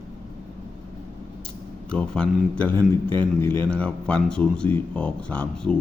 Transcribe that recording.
ก็ฟันจะเล่นอีกแต้มหนึ่งอีกแล้วนะครับ ฟัน04ออก30